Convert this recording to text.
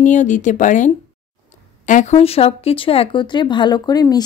দিতে পারেন। এখন সব কিছু একত্রে ভালো করে।